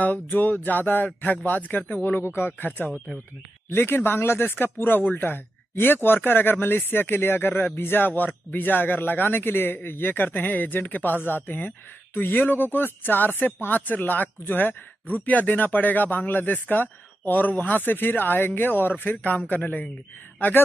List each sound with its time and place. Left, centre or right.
0.0 s speech: left
2.2 s speech: left